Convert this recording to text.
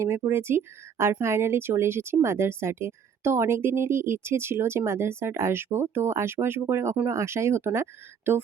নেমে পড়েছি আর ফাইনালি চলে এসেছি মাদার্স হাটে। তো অনেক দিনেরই ইচ্ছে ছিল যে মাদার্স হাট আসবো, তো আসবো আসবো করে কখনো আসাই হতো না। তো।